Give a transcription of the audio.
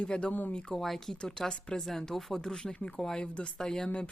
Wiadomo, Mikołajki to czas prezentów. Od różnych Mikołajów dostajemy.